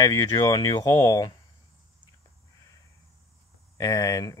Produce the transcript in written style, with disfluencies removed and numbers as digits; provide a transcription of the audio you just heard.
Have you drill a new hole, and